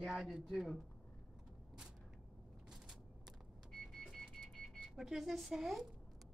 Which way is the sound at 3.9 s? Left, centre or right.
Centre.